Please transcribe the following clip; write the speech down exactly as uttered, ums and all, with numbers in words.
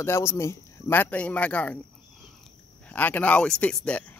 That was me. My thing, my garden. I can always fix that.